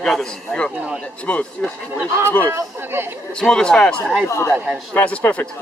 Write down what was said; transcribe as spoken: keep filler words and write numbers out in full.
You got this. You go. Smooth. Smooth. Smooth is fast. Died for that handshake. Fast is perfect.